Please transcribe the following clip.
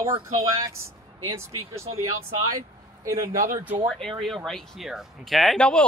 Coax and speakers on the outside, and another door area right here. Okay. Now, Will,